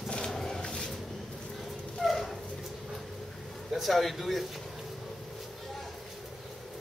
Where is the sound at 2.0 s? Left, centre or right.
Centre.